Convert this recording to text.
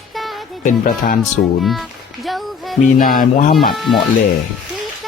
เป็นประธานศูนย์ มีนายมุฮัมมัดเหมาะแหล่